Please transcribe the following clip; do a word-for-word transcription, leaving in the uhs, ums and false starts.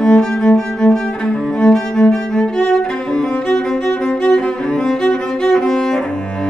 (no speech)